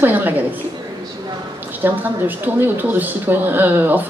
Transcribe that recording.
De la Galaxie. J'étais en train de tourner autour de Citoyen.